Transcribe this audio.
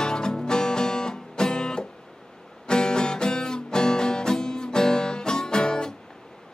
(no speech)